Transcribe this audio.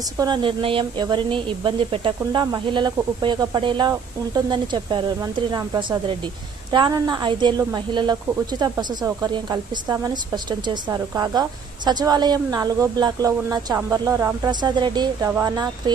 తీసుకున్న నిర్ణయం ఎవరినీ ఇబ్బంది పెట్టకుండా మహిళలకు ఉపయోగపడేలా ఉంటుందని చెప్పారు మంత్రి రాంప్రసాద్ రెడ్డి. రానున్న 5 ఏళ్లు మహిళలకు ఉచిత బస్సు సౌకర్యం కల్పిస్తామని స్పష్టం చేశారు. కాగా సచివాలయం 4వ బ్లాక్లో ఉన్న ఛాంబర్లో రాంప్రసాద్ రెడ్డి రవాణా,